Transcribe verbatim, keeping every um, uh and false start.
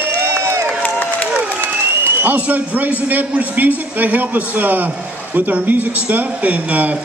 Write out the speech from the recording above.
Also, Drazen Edwards Music, they help us uh, with our music stuff, and uh,